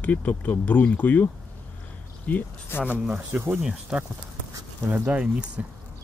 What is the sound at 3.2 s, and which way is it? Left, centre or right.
Speech, right.